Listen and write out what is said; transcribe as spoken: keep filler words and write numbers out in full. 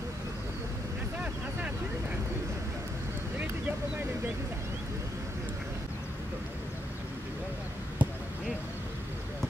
Asad, Asad, sini Sat. Ini tiga pemain yang jadi Sat.